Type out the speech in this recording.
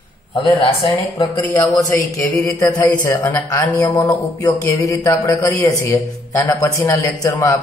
હવે રાસાયણિક પ્રક્રિયાઓ છે એ કેવી રીતે થાય છે અને આ નિયમોનો ઉપયોગ કેવી રીતે આપણે કરીએ છીએ, આના પછીના લેક્ચરમાં.